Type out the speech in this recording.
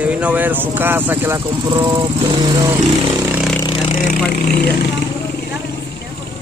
Vino a ver su casa que la compró, pero ya tiene partida.